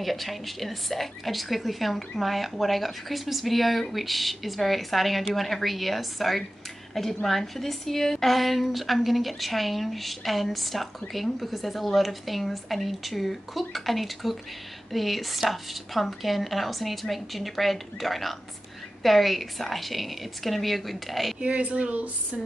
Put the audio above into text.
Get changed in a sec. I just quickly filmed my what I got for Christmas video, which is very exciting. I do one every year, so I did mine for this year, and I'm gonna get changed and start cooking because there's a lot of things I need to cook. I need to cook the stuffed pumpkin, and I also need to make gingerbread donuts. Very exciting. It's gonna be a good day. Here is a little